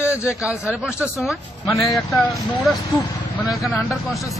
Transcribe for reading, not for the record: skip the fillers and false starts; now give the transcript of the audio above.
যে কাল 5:30টার সময় মানে একটা নোংরা স্তূপ, মানে এখানে আন্ডার কনস্ট্রাকশন।